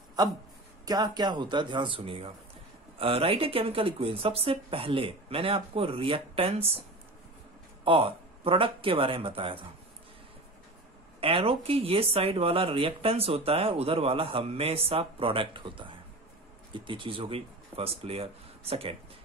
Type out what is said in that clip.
अब क्या क्या होता है, ध्यान सुनिएगा। Write a chemical equation. सबसे पहले मैंने आपको रिएक्टेंस और प्रोडक्ट के बारे में बताया था। एरो की ये साइड वाला रिएक्टेंस होता है, उधर वाला हमेशा प्रोडक्ट होता है। इतनी चीज हो गई, first clear. Second,